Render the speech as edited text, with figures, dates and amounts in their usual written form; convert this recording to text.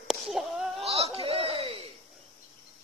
Okay.